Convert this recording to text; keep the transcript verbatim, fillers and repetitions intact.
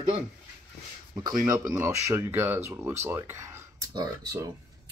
We're done. I'm gonna clean up and then I'll show you guys what it looks like. All right, so.